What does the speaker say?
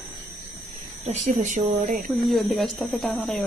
ഫ്രഷോടെ. അയ്യോ, എന്ത് കഷ്ടപ്പെട്ടാണെന്നറിയോ.